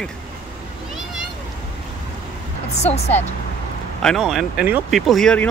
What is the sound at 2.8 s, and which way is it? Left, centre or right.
Speech, left.